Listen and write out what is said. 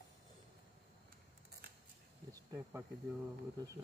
ಎಷ್ಟು ಟೈಪ್ ಹಾಕಿದ್ಯೋ.